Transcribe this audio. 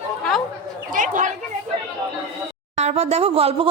তারপর দেখো গল্প।